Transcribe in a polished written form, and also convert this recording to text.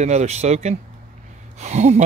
Another soaking. Oh my.